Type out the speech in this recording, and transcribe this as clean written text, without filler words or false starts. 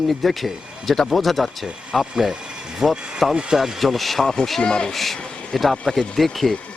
দেখে যেটা বোঝা যাচ্ছে, আপনি অত্যন্ত একজন সাহসী মানুষ। এটা আপনাকে দেখে।